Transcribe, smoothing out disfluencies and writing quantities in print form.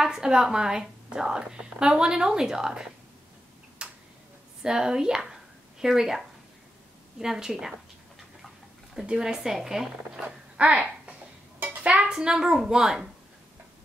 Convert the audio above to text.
Facts about my dog, my one and only dog. So yeah, here we go. You can have a treat now. But do what I say, okay? All right, fact number 1.